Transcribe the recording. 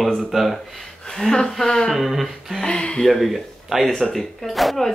Za tebe. Jebi ga. Ajde sad ti. Kad sam rođena?